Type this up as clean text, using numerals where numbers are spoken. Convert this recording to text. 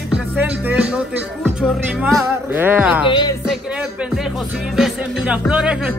Presente, no te escucho rimar. Yeah. Es que él se cree pendejo, si vives en Miraflores no es.